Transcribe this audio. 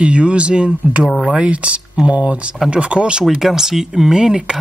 using the right modes. And of course we can see many